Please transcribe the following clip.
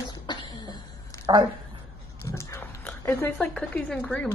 It tastes like cookies and cream.